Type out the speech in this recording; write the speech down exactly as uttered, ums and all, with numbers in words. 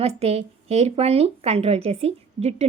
నమస్తే. Hair ఫాల్ని control చేసి జుట్టు.